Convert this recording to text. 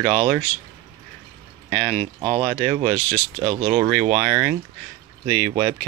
And all I did was just a little rewiring the webcam.